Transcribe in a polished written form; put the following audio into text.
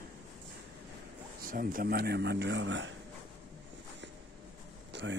Santa Maria Maggiore. To